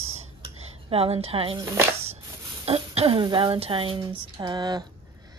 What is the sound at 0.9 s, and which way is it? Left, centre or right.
Speech, right.